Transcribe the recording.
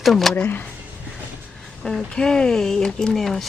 또 뭐래? 오케이, 여기 있네요.